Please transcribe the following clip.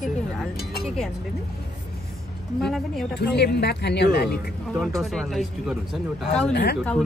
के हाल्नु बेबी? मलाई पनि एउटा ठुल्ले पनि भात खाने होला अलिक। टन्टसवाला स्टिकर हुन्छ नि एउटा। काउली।